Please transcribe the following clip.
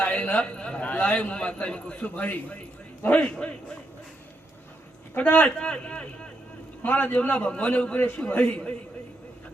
લાય હું માતા એમ કહું છું ભાઈ, ભાઈ કદાચ મારા દેવના ભગવાન એવું કરે છે ભાઈ.